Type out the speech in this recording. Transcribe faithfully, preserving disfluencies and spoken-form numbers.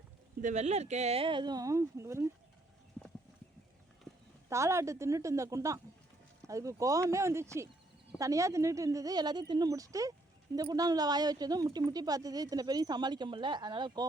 இந்த வெள்ளை இருக்கே, அதுவும் இங்கே பாருங்க, தாலாட்டு தின்னுட்டு இருந்த குண்டான், அதுக்கு கோவமே வந்துச்சு. தனியாக தின்னுட்டு இருந்தது, எல்லாத்தையும் தின்னு முடிச்சுட்டு இந்த குண்டான் உள்ள வாயை வச்சதும் முட்டி முட்டி பார்த்தது. இத்தனை பேரையும் சமாளிக்க முடியல, அதனால் கோவம்.